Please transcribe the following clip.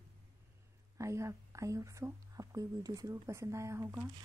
I hope so आपको ये video ज़रूर पसंद आया होगा।